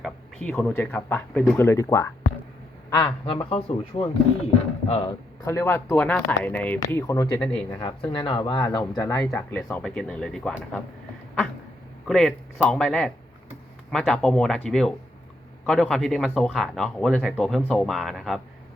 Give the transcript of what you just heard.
กับพี่โคโนเจครับไปดูกันเลยดีกว่า อ่ะเรามาเข้าสู่ช่วงที่ เขาเรียกว่าตัวหน้าใสในพี่โคโนเจนั่นเองนะครับ ซึ่งแน่นอนว่าเราผมจะไล่จากเกรด2ไปเกรด1เลยดีกว่านะครับ อ่ะเกรด2ใบแรก มาจาก promo ดาจิเวล ก็ด้วยความที่ deck มัน soul ขาดเนาะผมก็เลยใส่ตัวเพิ่ม soul มานะครับ